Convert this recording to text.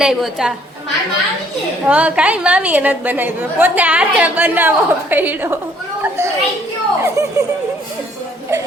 બનાવ્યો ચા. હા, કાંઈ મામી નથી બનાવ્યો, પોતે હાથે બનાવવો પડ્યો.